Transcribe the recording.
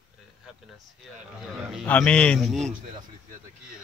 Happiness here and here. Amén. Nos dé la felicidad aquí.